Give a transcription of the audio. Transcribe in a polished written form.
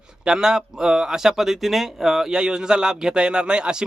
त्यांना अशा पद्धतीने या योजनेचा लाभ घेता येणार नाही अशी.